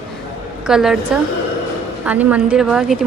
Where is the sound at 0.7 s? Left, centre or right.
Centre.